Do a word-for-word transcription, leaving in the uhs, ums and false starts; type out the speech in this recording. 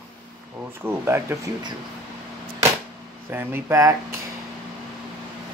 Old school, Back to the Future. Family pack.